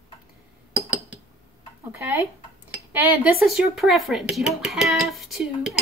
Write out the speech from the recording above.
Okay? And this is your preference. You don't have to